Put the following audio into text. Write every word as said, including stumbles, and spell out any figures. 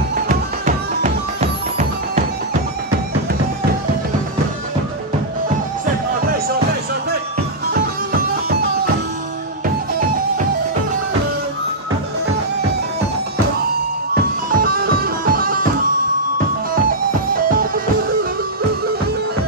Sen ateş ateş ateş.